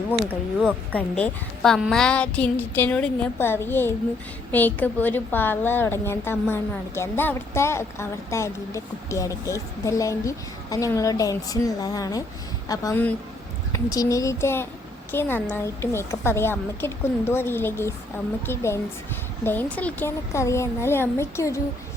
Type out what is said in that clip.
കഴിവും ഒക്കെ ഉണ്ട്. അപ്പം അമ്മ ചിന്തിച്ചനോട് ഇങ്ങനെ പറയുമായിരുന്നു, മേക്കപ്പ് ഒരു പാർലർ തുടങ്ങാൻ അമ്മയാണ് കാണിക്കുക. എന്താ അവിടുത്തെ ആൻറ്റീന്റെ കുട്ടിയാണ് ഗൈസ്. ഇതെല്ലാം ആൻറ്റി, അത് ഞങ്ങളോട് ഡാൻസിനുള്ളതാണ്. അപ്പം ചിന്നു ചേച്ചിക്ക് നന്നായിട്ട് മേക്കപ്പ് അറിയാം. അമ്മയ്ക്ക് എടുക്കും എന്തോ അറിയില്ല ഗൈസ്. അമ്മയ്ക്ക് ഡാൻസ് കളിക്കാനൊക്കെ അറിയാം. എന്നാലും അമ്മയ്ക്കൊരു